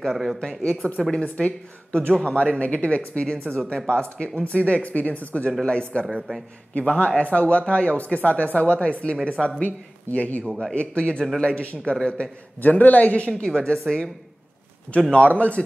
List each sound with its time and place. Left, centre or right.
0.0 s speech: centre
0.6 s speech: left
10.4 s speech: centre
10.7 s speech: left
12.6 s speech: left
13.4 s a woman's voice: centre
15.1 s speech: left